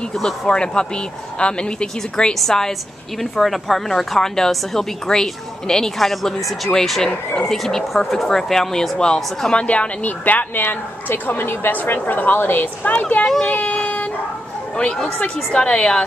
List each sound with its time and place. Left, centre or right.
0.2 s a woman's voice: centre
9.7 s a woman's voice: left
12.8 s a woman's voice: left
13.6 s dog: left
14.8 s a woman's voice: left